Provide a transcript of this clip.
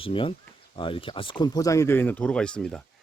보시면 이렇게 아스콘 포장이 되어 있는 도로가 있습니다.